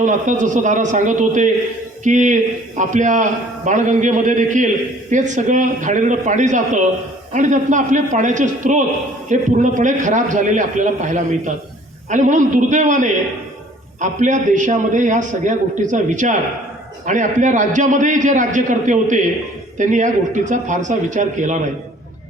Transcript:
आता जसं दादा सांगत होते की आपल्या बाणगंगेमध्ये देखील तेच सगळं घाणेरडं पाणी जातं आणि त्यातनं आपले पाण्याचे स्रोत हे पूर्णपणे खराब झालेले आपल्याला पाहायला मिळतात. आणि म्हणून दुर्दैवाने आपल्या देशामध्ये या सगळ्या गोष्टीचा विचार आणि आपल्या राज्यामध्ये जे राज्यकर्ते होते त्यांनी या गोष्टीचा फारसा विचार केला नाही.